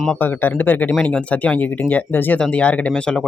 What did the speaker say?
அம்மா அப்பா கிட்ட 2 பேர்கிட்டயுமே நீங்கள் வந்து சத்தியம் வாங்கிக்கிட்டீங்க. இந்த விஷயத்தை வந்து யாருக்கிட்டையுமே சொல்லக்கூடாது.